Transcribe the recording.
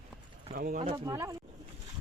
அந்த மலை.